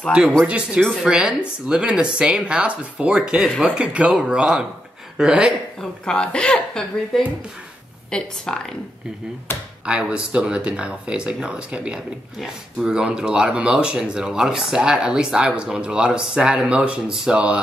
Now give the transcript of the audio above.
Dude, we're just two friends living in the same house with 4 kids. What could go wrong, right? Oh God, everything. It's fine. Mm-hmm. I was still in the denial phase, like, no, this can't be happening. Yeah. We were going through a lot of emotions and a lot of sad, at least I was going through a lot of sad emotions, so.